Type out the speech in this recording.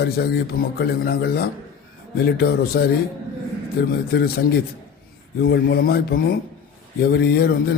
வாரிசாகி இப்போ மக்கள் நாங்கள்லாம் மெலிட்டோ ரொசாரி திரு சங்கீத் இவங்கள் மூலமாக இப்போவும் எவ்ரி இயர் வந்து.